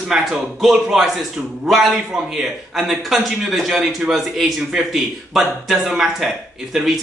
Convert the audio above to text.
Metal, gold prices to rally from here and then continue the journey towards the 1850. But doesn't matter if the